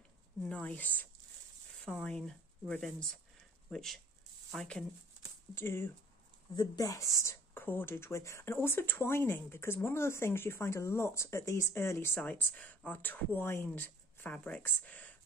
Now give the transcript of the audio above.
Nice, fine ribbons, which I can do the best cordage with, and also twining, because one of the things you find a lot at these early sites are twined fabrics.